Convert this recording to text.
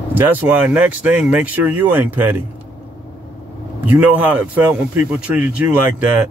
That's why next thing, make sure you ain't petty. You know how it felt when people treated you like that.